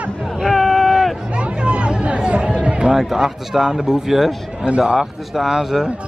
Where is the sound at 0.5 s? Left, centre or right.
Centre.